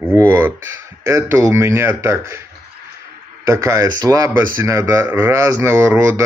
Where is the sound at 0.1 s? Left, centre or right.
Right.